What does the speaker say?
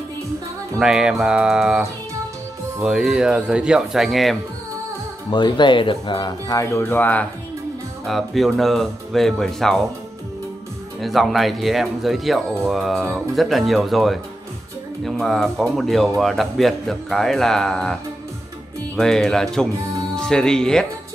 Hôm nay em với giới thiệu cho anh em mới về được hai đôi loa Pioneer V16. Dòng này thì em cũng giới thiệu cũng rất là nhiều rồi, nhưng mà có một điều đặc biệt được cái là về là trùng series hết.